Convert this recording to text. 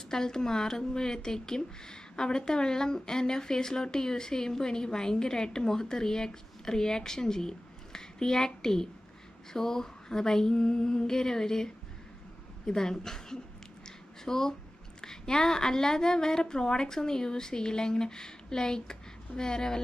സ്ഥലത്ത് മാറുമ്പോഴത്തേക്കും അവിടുത്തെ വെള്ളം എന്റെ ഫേസിലോട്ട് യൂസ് ചെയ്യുമ്പോൾ എനിക്ക് ഭയങ്കരമായിട്ട് മുഖത്ത് റിയാക്ട് ചെയ്യും. സോ അത് ഭയങ്കര ഒരു ഇതാണ്. സോ ഞാൻ അല്ലാതെ വേറെ പ്രോഡക്റ്റ്സ് ഒന്നും യൂസ് ചെയ്യില്ല. ഇങ്ങനെ ലൈക്ക് വേറെ വല്ല.